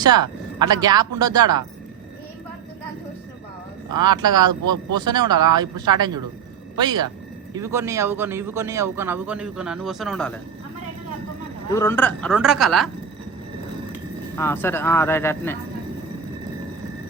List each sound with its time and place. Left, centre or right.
0.0 s a man's voice: centre
3.9 s a man's voice: centre
4.6 s speech: right
4.9 s a man's voice: centre
11.7 s a woman's voice: centre
14.3 s speech: centre